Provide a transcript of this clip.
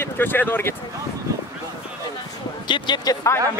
Git köşeye doğru git. Git git git. Aynen.